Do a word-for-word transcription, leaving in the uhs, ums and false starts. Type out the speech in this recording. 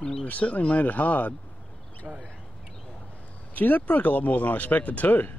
We've certainly made it hard. Oh, yeah. Gee, that broke a lot more than I expected too.